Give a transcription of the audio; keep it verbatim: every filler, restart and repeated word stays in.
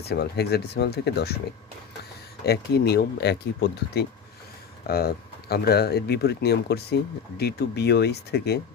Decimal, hexadecimal থেকে দশমিক। একই নিয়ম, একই পদ্ধতি। আমরা এর বিপরীত নিয়ম করছি, ডি টু বিওএইচ থেকে।